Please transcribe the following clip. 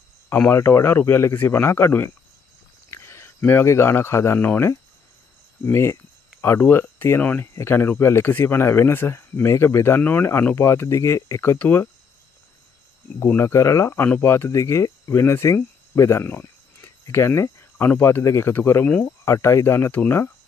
අමල්ට වඩා රුපියල් 150ක් අඩුවෙන්. මේ වගේ ගාණක් හදන්න ඕනේ. මේ අඩුව තියෙනවනේ. ඒ කියන්නේ රුපියල් 150 වෙනස. මේක බෙදන්න ඕනේ අනුපාත දිගේ එකතුව ගුණ කරලා අනුපාත දිගේ වෙනසින් බෙදන්න ඕනේ. ඒ කියන්නේ අනුපාත දෙක එකතු කරමු. 8යි ධන 3.